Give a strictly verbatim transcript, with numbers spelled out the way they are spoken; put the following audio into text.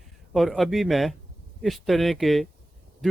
और अभी मैं इस तने के।